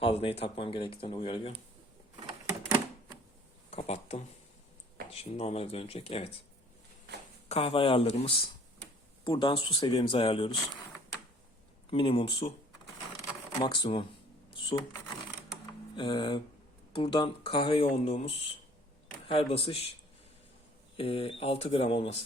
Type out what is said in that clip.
Hazneyi takmam gerektiğini uyarıyor. Kapattım. Şimdi normale dönecek. Evet. Kahve ayarlarımız. Buradan su seviyemizi ayarlıyoruz. Minimum su, maksimum su. Buradan kahve yoğunluğumuz her basış 6 gram olması.